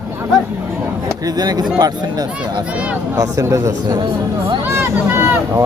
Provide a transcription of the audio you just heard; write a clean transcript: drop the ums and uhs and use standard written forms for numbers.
ফ্রিজিয়ানে কিছু পার্সেন্ট আছে। পার্সেন্টেজ আছে।